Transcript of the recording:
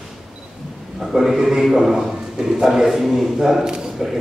A quelli che dicono che l'Italia è finita perché